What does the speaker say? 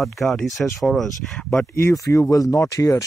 God, he says for us, but if you will not hear,